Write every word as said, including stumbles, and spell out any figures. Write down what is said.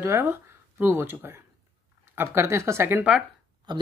जो है वो प्रूव हो चुका है। अब करते हैं इसका सेकंड पार्ट। अब।